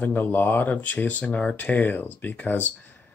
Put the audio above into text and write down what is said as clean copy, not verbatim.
A lot of chasing our tails because